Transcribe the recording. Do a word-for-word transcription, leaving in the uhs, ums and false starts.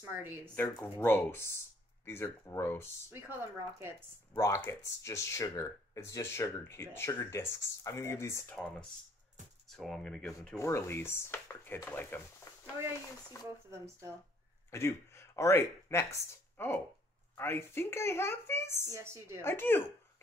Smarties. They're gross. These are gross. We call them rockets. Rockets. Just sugar. It's just sugar, sugar discs. I'm gonna give these to Thomas. That's who I'm gonna give them to. Or Elise. Her kids like them. Oh yeah, you see both of them still. I do. All right, next. Oh, I think I have these? Yes, you do. I do.